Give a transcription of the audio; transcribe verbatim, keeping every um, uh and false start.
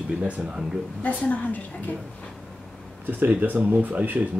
Should be less than a hundred. Less than a hundred, okay. Yeah. Just that it doesn't move. Are you sure it's